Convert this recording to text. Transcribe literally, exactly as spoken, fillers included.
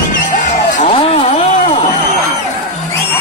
ఆ, ఆ.